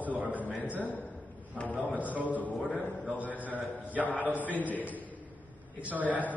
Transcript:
Veel argumenten, maar wel met grote woorden, wel zeggen, ja, dat vind ik. Ik zou je eigenlijk